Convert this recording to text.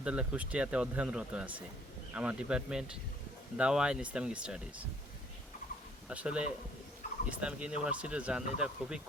বিশ্ববিদ্যালয় কুষ্টিয়াতে অধ্যয়নরত আছি। আমার ডিপার্টমেন্ট দাওয়া in Islamic studies. আসলে ইসলামিক ইউনিভার্সিটির জার্নিটা খুবই।